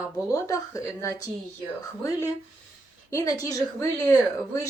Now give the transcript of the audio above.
Болотах, на тій хвилі. І на тій же хвилі вийшов.